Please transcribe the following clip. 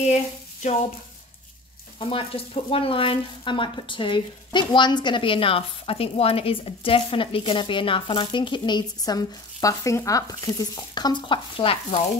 Job. I might just put one line, I might put two. I think one's gonna be enough. I think one is definitely gonna be enough, and I think it needs some buffing up because this comes quite flat rolled.